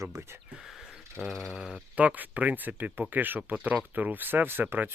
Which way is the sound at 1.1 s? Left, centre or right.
Centre.